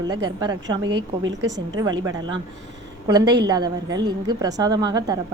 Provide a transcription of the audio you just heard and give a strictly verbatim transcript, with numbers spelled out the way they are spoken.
உள்ள கர்ப்பரக்ஷாம்பிகை கோவிலுக்கு சென்று வழிபடலாம். குழந்தை இல்லாதவர்கள் இங்கு பிரசாதமாக தரப்படும்.